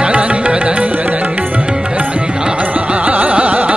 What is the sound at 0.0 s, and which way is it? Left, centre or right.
Music, right.